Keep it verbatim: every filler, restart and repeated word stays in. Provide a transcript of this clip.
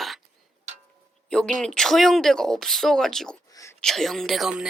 여기는 처형대가 없어가지고 처형대가 없네.